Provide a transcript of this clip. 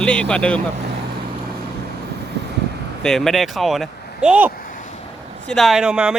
เละกว่าเดิมครับ แต่ไม่ได้เข้านะ โอ้ เสียดายเนาะมาไม่